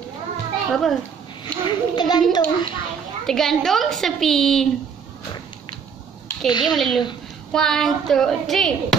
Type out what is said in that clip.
Berapa? Tergantung. Tergantung spin. Okay, dia mula dulu. 1, 2, 3.